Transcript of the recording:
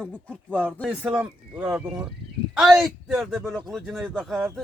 Bir kurt vardı. Aleyhisselam vardı onu. Ay derdi böyle kılıcını takardı.